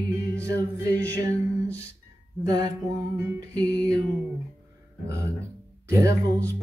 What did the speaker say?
Of visions that won't heal, a devil's.